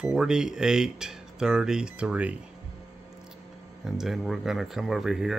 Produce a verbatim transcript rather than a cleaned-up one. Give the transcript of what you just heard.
forty-eight thirty-three. And then we're gonna come over here.